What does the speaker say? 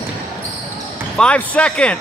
5 seconds.